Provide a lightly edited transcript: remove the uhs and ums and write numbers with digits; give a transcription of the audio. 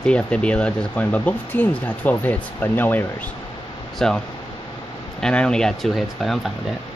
They have to be a little disappointed, but both teams got 12 hits, but no errors. So, and I only got 2 hits, but I'm fine with that.